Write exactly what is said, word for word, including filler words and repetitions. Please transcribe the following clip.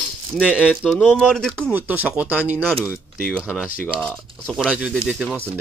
で、えっと、ノーマルで組むとシャコタンになるっていう話が、そこら中で出てますんで、